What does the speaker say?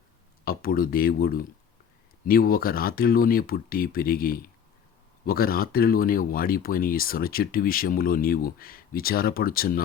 అప్పుడు దేవుడు, నీవు ఒక రాత్రిలోనే పుట్టి పెరిగి ఒక రాత్రిలోనే వాడిపోయిన ఈ సొరచెట్టు విషయములో నీవు విచారపడుచున్నావు.